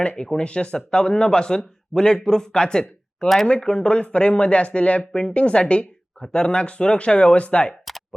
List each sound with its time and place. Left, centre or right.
0.0 s speech: left